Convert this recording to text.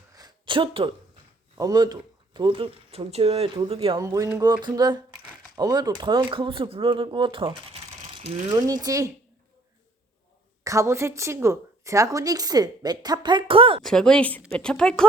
첫째, 아무래도 도둑 정체의 도둑이 안 보이는 것 같은데 아무래도 다른 카봇을 불러야 될 것 같아. 물론이지. 갑옷의 친구 드라고닉스 메타팔콘. 드라고닉스 메타팔콘.